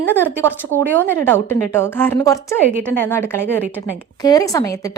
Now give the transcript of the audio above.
ഇന്ന് ധൃതി കുറച്ച് കൂടിയോന്നൊരു ഡൗട്ട് ഉണ്ട് കേട്ടോ. കാരണം കുറച്ച് വൈകിട്ടുണ്ടായിരുന്നു അടുക്കള കയറിയിട്ടുണ്ടെങ്കിൽ. കയറിയ സമയത്ത്.